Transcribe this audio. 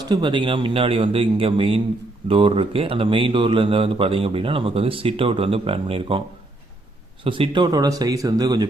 First பார்த்தீங்கன்னா முன்னாடி வந்து இங்கே மெயின் டோர் இருக்குது. அந்த மெயின் டோர்லேருந்து வந்து பார்த்திங்க அப்படின்னா நமக்கு வந்து சிட் அவுட் வந்து பிளான் பண்ணியிருக்கோம். ஸோ சிட் அவுட்டோட சைஸ் வந்து கொஞ்சம்